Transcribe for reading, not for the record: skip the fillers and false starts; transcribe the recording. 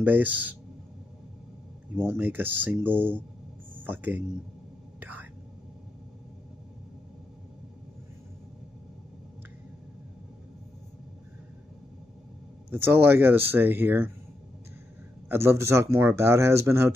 Base, you won't make a single fucking dime. That's all I gotta say here. I'd love to talk more about Hazbin Hotel.